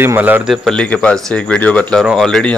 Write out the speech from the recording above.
मलारदेवपल्ली के पास से एक वीडियो बतला रहा हूँ। ऑलरेडी।